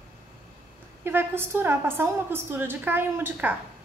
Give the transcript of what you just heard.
E vai costurar, passar uma costura de cá e uma de cá.